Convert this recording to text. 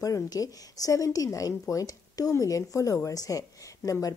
पर उनके 79.2 million followers हैं। नंबर।